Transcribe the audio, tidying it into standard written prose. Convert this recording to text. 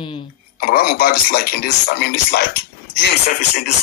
And Baba Mohbad is like in this, I mean, it's like he himself is in this.